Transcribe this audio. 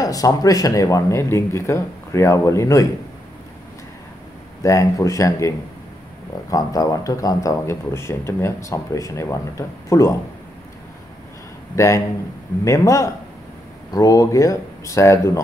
සම්ප්‍රේෂණය වන්නේ ලිංගික ක්‍රියාවලිනුයි. දැන් පුරුෂයන්ගෙන් කාන්තාවන්ට, කාන්තාවන්ගෙන් පුරුෂයන්ට මෙය සම්ප්‍රේෂණය වන්නට පුළුවන්. දැන් මෙම රෝගය සෑදුන.